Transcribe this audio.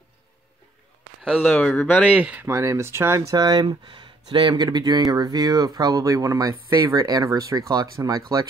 Hello everybody, my name is Chime Time. Today I'm going to be doing a review of probably one of my favorite anniversary clocks in my collection.